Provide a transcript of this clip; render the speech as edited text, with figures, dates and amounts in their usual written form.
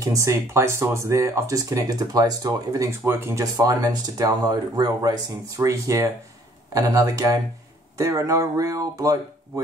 You can see Play Store's there. I've just connected to Play Store. Everything's working just fine. I managed to download Real Racing 3 here and another game. There are no real bloatware.